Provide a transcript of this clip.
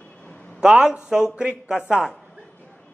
કાલ સૌક્રિક કસાય.